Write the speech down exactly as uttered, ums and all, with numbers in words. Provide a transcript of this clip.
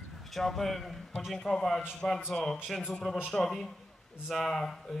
Chciałbym podziękować bardzo księdzu proboszczowi za.